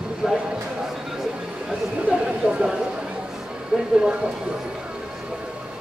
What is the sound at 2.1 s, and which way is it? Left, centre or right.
Speech, right.